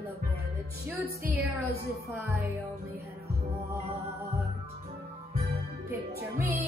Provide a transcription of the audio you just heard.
The boy that shoots the arrows if I only had a heart. Picture me.